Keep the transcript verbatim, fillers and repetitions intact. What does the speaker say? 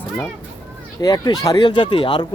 না, এই একটি সারিয়াল জাতি আর।